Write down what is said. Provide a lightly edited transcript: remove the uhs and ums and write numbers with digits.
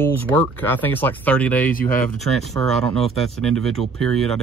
Rules work. I think it's like 30 days you have to transfer. I don't know if that's an individual period. I